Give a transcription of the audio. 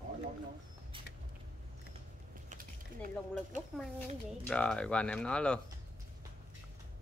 Này lùng lực bút măng như vậy. Rồi, hoành em nói luôn.